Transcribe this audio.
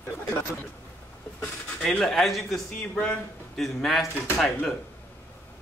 Hey, look, as you can see, bruh, this mask is tight. Look.